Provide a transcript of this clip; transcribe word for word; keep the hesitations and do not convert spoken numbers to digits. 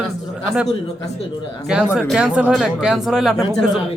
কাজ করি না, কাজ করি ওরা। ক্যান্সেল ক্যান্সেল হইলে ক্যান্সেল হইলে আপনি বুকটা।